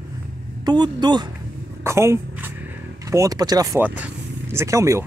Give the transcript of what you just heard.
Tudo com ponto para tirar foto. Esse aqui é o meu.